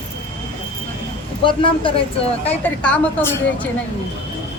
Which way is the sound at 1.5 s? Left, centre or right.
Centre.